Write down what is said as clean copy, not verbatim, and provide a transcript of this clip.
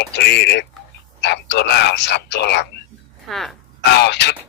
ตเตอรี่เลขสามตัวหน้าสามตัวหลัง ค่ะ อ้าวชุด